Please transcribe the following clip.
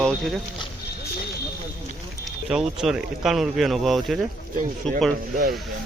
ભાવ થયો છે. 1491 રૂપિયાનો ભાવ થયો છે. સુપર.